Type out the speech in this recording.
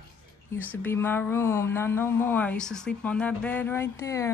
Used to be my room, not no more. I used to sleep on that bed right there.